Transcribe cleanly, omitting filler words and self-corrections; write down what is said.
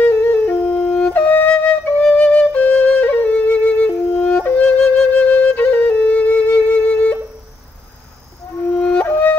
(no speech)